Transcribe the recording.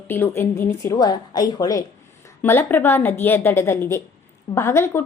ತೊಟ್ಟಿಲು ಎಂದೆನಿಸಿರುವ ಐಹೊಳೆ ಮಲಪ್ರಭಾ ನದಿಯ ದಡದಲ್ಲಿದೆ. ಬಾಗಲಕೋಟೆ.